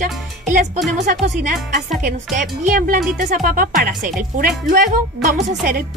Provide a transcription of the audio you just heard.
Y las ponemos a cocinar hasta que nos quede bien blandita esa papa para hacer el puré. Luego vamos a hacer el